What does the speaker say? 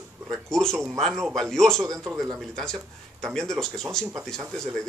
Recurso humano valioso dentro de la militancia, también de los que son simpatizantes de la idea.